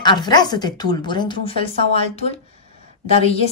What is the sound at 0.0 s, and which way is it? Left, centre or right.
A woman's voice, centre.